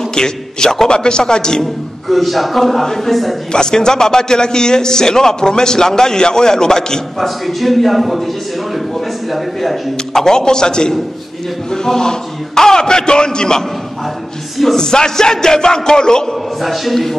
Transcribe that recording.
Que Jacob apesaka dîme. Que Jacob avait fait sa dîme. Parce que Nzambe abatelaki ye selon bapromesse, langage ya oyo alobaki. Parce que Dieu lui a protégé selon les promesses qu'il avait fait à Dieu. Akokokosa te. Il ne pouvait pas mentir. Awa mpe tondima. Ici aussi, Zachée devant Nkolo. Zachée devant.